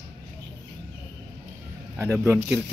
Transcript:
Ada brown kirki